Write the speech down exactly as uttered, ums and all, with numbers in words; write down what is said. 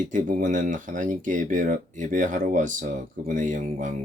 대부분은 하나님께 예배, 예배하러 와서 그분의 영광.